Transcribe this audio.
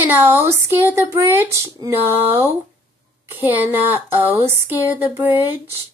Can O scare the bridge? No. Can O scare the bridge?